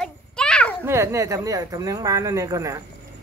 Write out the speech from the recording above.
នេះនេះតាមនេះតាមនឹងបាននេះកូនណា។